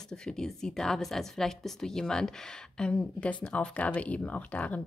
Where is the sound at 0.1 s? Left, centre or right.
Centre.